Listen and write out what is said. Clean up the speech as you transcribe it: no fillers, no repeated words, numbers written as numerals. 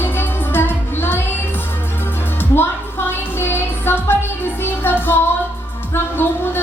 Elegance that glides. One fine day, somebody received a call from Gopu.